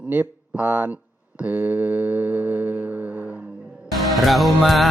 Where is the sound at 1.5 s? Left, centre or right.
Right.